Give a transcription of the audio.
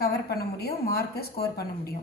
Cover பண்ண முடியும், mark score பண்ண முடியும்.